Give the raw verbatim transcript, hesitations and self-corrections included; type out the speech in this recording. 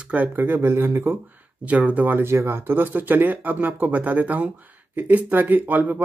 Subscribe करके bell घंटे को जरूर दबा लीजिएगा। तो दोस्तों चलिए अब मैं आपको बता देता हूँ कि इस तरह की वॉलपेपर।